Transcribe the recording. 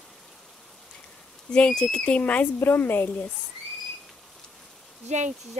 Gente, aqui tem mais bromélias. Gente, já